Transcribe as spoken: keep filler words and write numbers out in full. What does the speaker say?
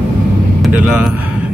Adalah.